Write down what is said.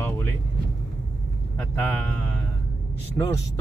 Uli. At snowstorm.